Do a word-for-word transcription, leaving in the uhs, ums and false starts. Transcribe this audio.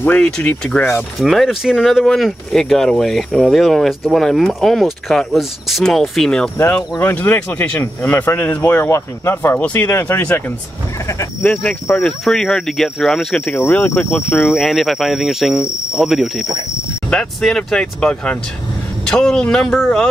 Way too deep to grab. Might have seen another one. It got away. Well, the other one, was, the one I almost caught was small female. Now we're going to the next location, and my friend and his boy are walking. Not far. We'll see you there in thirty seconds. This next part is pretty hard to get through. I'm just gonna take a really quick look through, and if I find anything interesting, I'll videotape it. That's the end of tonight's bug hunt. Total number of